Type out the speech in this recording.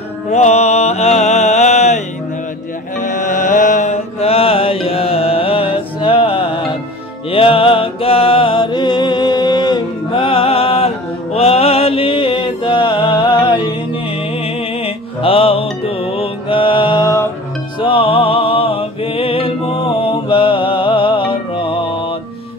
رأينا وجهك يسعد يا كريم الوالدين أو تقصى في المبرد.